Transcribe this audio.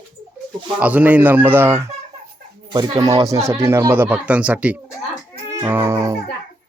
अजूनही नर्मदा परिक्रमावासियांसाठी, नर्मदा भक्तांसाठी.